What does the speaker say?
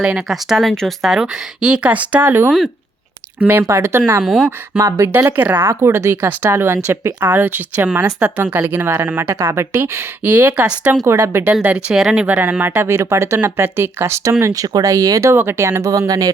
కష్టాలను చూస్తారు. ఈ కష్టాలు మేము పడుతున్నాము, మా బిడ్డలకి రాకూడదు ఈ కష్టాలు అని చెప్పి ఆలోచించే మనస్తత్వం కలిగిన వారనమాట. కాబట్టి ఏ కష్టం కూడా బిడ్డలు దరి చేరనివ్వరనమాట. వీరు పడుతున్న ప్రతి కష్టం నుంచి కూడా ఏదో ఒకటి అనుభవంగా.